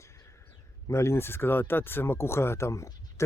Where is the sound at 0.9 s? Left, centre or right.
Left.